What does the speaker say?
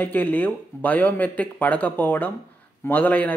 Leave, biometric పడకపోవడం మొదలైనవి.